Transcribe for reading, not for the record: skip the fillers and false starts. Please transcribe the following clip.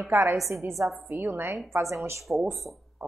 Encarar esse desafio, né? Fazer um esforço.